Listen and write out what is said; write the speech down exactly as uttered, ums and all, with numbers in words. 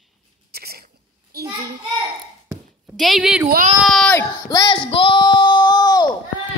Easy. David White, let's go.